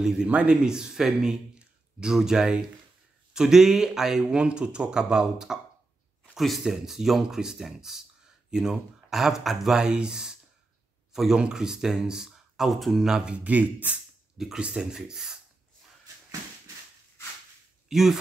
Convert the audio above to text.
Living. My name is Femi Durojaiye. Today, I want to talk about Christians, young Christians. You know, I have advice for young Christians how to navigate the Christian faith. You will